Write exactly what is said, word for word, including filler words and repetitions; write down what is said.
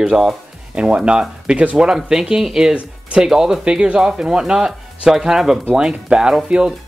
Off and whatnot, because what I'm thinking is take all the figures off and whatnot, so I kind of have a blank battlefield.